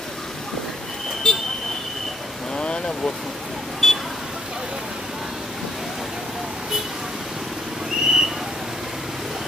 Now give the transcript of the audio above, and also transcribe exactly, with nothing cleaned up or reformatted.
Mana bosnya?